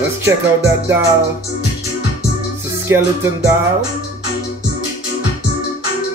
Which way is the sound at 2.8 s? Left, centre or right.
Centre.